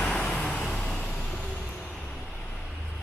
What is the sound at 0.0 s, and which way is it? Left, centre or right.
Vehicle, centre.